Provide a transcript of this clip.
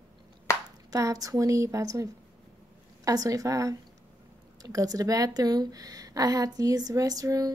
5:20, 5:20, 5:25. Go to the bathroom. I have to use the restroom.